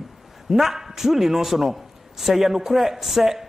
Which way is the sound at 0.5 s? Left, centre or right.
Centre.